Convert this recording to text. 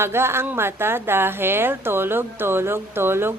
Aga ang mata dahil tulog, tulog, tulog.